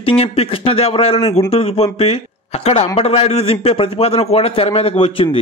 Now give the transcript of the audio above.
Sitting MP కృష్ణదేవరాయలను గుంటూరుకు పంపి అక్కడ అంబటి రాయుడిని దింపే ప్రతిపాదన కూడా తెర మీదకు వచ్చింది.